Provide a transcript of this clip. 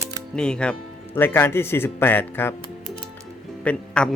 นี่ครับ รายการที่ 48 ครับ เป็นอับ